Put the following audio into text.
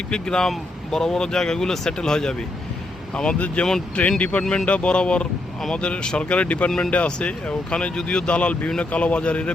গ্রাম বড় বড় জায়গাগুলো সেটেল হয়ে যাবে। আমাদের যেমন ট্রেন ডিপার্টমেন্টটা বরাবর আমাদের সরকারের ডিপার্টমেন্টে আছে, ওখানে যদিও দালাল বিভিন্ন কালোবাজারিরা।